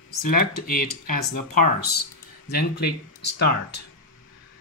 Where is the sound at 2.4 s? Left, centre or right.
Left.